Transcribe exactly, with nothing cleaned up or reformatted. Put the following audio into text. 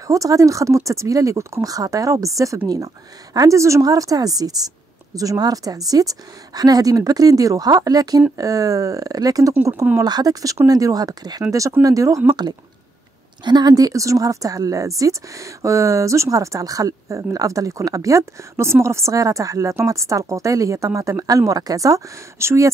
الحوت غادي نخدموا التتبيله اللي قلت لكم خطيرة وبزاف بنينه. عندي زوج مغارف تاع الزيت، زوج مغارف تاع الزيت. حنا هذه من بكري نديروها، لكن آه لكن دوك نقول لكم الملاحظة كيفاش كنا نديروها بكري. حنا déjà كنا نديروه مقلي. هنا عندي زوج مغارف تاع الزيت، آه زوج مغارف تاع الخل، من الأفضل يكون أبيض، نص مغرف صغيرة تاع الطوماطيس تاع القوطي اللي هي طماطم المركزة، شوية.